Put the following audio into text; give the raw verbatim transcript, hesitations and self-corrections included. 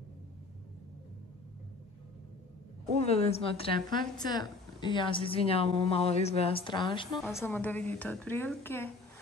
Uveli smo trepavice, ja se izvinjavam, ovo malo izgleda strašno, ali samo da vidite otprilike.